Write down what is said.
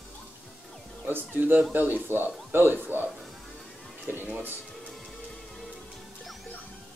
Let's do the belly flop. Belly flop. Kidding, what's...